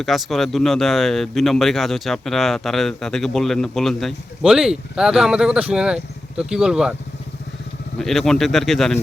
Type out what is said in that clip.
কাজ করার দুই নম্বরই কাজ হচ্ছে, আপনারা তাদেরকে বললেন নাই? বলি, তারা তো আমাদের কথা শুনে নাই, তো কি বলবো আর। এটা কন্ট্রাক্টরকে জানেন?